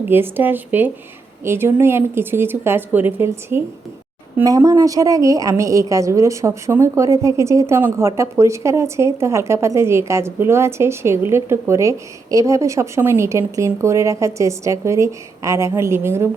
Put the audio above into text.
Guest আসবে, এই জন্যই আমি কিছু কিছু কাজ করে ফেলছি। মেহমান আসার আগে আমি এই কাজগুলো সবসময় করে থাকি, যেহেতু আমার ঘরটা পরিষ্কার আছে, তো হালকা পাতলা যে কাজগুলো আছে সেগুলো একটু করে এভাবে সবসময় neat and clean করে রাখার চেষ্টা করি। আর এখন লিভিং রুম।